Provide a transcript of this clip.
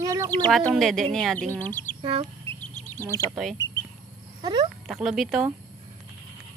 Kuha tong dede ni ading mo. Ha? Mo sa toy. Ano? Taklob ito.